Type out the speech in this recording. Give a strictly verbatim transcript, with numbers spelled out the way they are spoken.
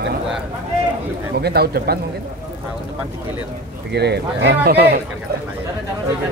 Kedua. Mungkin tahun depan mungkin? Tahun depan digilir. Digilir. Ya. Rekan-rekan yang lain.